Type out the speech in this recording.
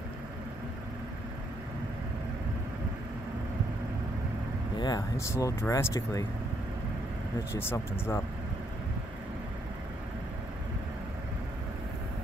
Yeah, it slowed drastically. Bet you something's up.